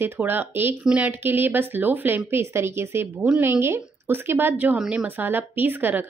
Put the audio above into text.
थोड़ा 1 मिनट के लिए बस लो फ्लेम पे इस तरीके से भून लेंगे। उसके बाद जो हमने मसाला पीस कर रखा।